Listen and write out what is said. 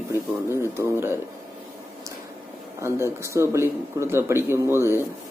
படிப்பை வந்து துவங்குறாரு. அந்த கிறிஸ்தவ பள்ளிக்கூடத்தில் படிக்கும்போது.